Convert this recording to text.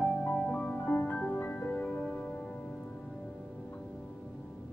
(no speech)